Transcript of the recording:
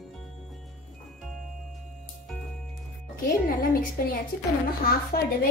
Okay, நல்லா mix பண்ணியாச்சு. இப்போ நம்ம ஹாஃபாக டிவைட்